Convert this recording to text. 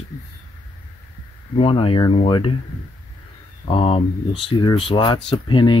One ironwood. You'll see there's lots of pinning.